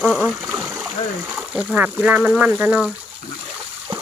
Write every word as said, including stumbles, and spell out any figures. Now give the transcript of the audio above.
อ๋ออ๋อ เออ ไอ้ภาพกีฬามันมันๆซะเนาะ.